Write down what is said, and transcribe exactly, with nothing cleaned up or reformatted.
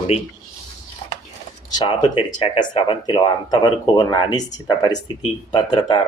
Shop తెరిచాక స్రవంతిలో అంతవరకు ఉన్న అనిశ్చిత పరిస్థితి, భద్రత.